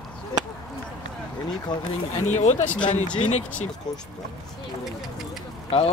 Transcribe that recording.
En iyi kahverengi. En iyi o da şimdi hani binek için. Koştu. Ha.